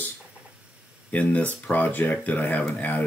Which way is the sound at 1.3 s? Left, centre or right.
Left.